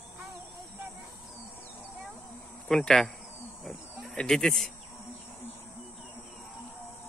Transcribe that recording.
কোনটা দিতেছি।